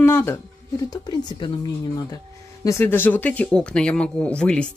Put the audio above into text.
Надо. Я говорю, да, в принципе, оно мне не надо. Но если даже вот эти окна я могу вылезть.